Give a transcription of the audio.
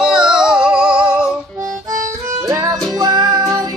But after a while.